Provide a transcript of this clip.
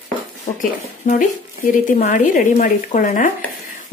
Okay, ನೋಡಿ ಈ ರೀತಿ ಮಾಡಿ ರೆಡಿ ಮಾಡಿ ಇಟ್ಕೊಳ್ಳೋಣ.